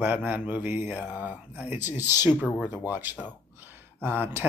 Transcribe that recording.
Batman movie. It's super worth a watch, though. 10.